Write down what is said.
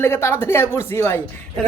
লেগে তাড়াতাড়ি আয় পড়ছি ভাই।